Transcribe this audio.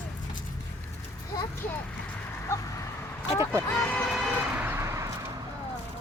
ก็จะกด